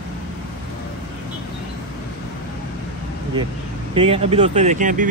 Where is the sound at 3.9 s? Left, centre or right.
Centre.